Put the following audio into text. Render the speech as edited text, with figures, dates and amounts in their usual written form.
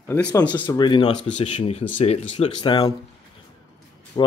And this one's just a really nice position. You can see it just looks down right.